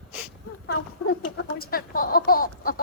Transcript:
เอาฉันพอออก